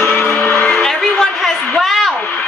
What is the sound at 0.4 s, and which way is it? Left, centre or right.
Music, left.